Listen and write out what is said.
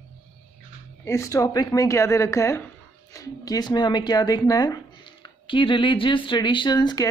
इस टॉपिक में क्या दे रखा है कि इसमें हमें क्या देखना है कि रिलीजियस ट्रेडिशंस।